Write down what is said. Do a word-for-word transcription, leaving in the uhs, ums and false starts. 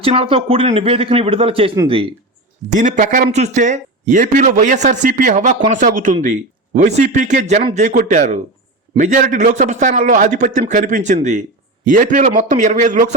అంచనాలతో కూడిన నివేదికను విడుదల చేసింది. దీని ప్రకారం చూస్తే ఏపీలో వైఎస్ఆర్సీపీ హవా కొనసాగుతుంది. వైసీపీకే జనం జైకొట్టారు. మెజారిటీ లోక్సభ స్థానాల్లో ఆధిపత్యం కనిపించింది. ఏపీలో మొత్తం ఇరవై ఐదు లోక్సభ.